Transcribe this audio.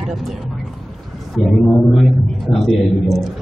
Get up there. Yeah, you want the mic? I'll be able.